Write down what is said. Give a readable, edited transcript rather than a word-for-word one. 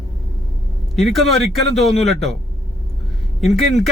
എനിക്കൊന്നും ഒരിക്കലും തോന്നൂല കേട്ടോ. എനിക്ക്.